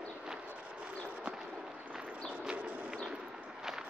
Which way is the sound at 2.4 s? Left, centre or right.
Centre.